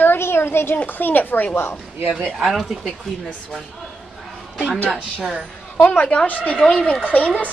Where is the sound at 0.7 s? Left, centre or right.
Left.